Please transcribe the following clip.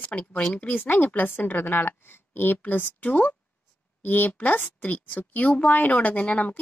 பண்ணிக்க போகிறோம். இன்க்ரீஸ்னால் இங்கே ப்ளஸ்ன்றதுனால a plus 2, a plus 3. So கியூபாய்டோடது என்ன நமக்கு?